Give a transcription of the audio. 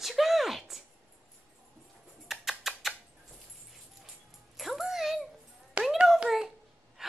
What you got? Come on, bring it over.